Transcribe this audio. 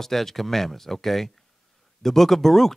Statutes, Commandments. Okay. The book of Baruch,